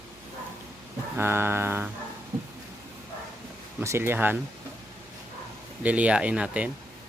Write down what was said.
Masilyahan. Liliyain natin.